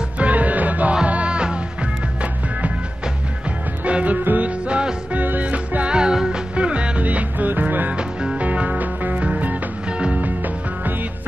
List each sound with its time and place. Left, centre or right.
0.2 s music: right
3.8 s music: right
5.1 s music: right
5.9 s music: right
6.5 s music: right
7.0 s music: right
7.9 s music: right
8.4 s music: right
10.2 s music: right